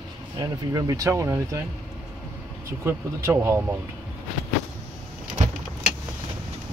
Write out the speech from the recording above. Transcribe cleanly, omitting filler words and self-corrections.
And if you're going to be towing anything, it's equipped with a tow haul mode.